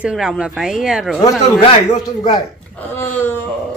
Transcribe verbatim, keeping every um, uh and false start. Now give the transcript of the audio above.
Xương rồng là phải rửa bằng Δώσ' το Λουκάη, δώσ' το Λουκάη.